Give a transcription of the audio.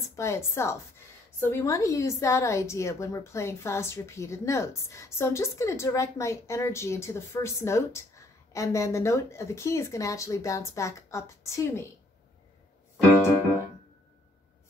By itself. So we want to use that idea when we're playing fast repeated notes. So I'm just going to direct my energy into the first note, and then the key is going to actually bounce back up to me. 3, 2, 1.